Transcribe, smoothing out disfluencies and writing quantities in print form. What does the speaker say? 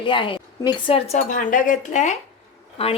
आहे. मिक्सरचं भांडं घेतलं आहे आणि.